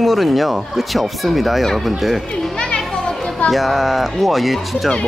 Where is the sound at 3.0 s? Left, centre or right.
Left.